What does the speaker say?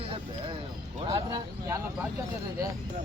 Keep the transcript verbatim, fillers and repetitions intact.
కాదురా, ఏమన్నా బాధ్యత.